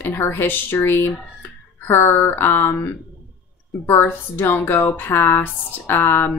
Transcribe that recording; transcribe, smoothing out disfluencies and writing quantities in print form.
In her history, her births don't go past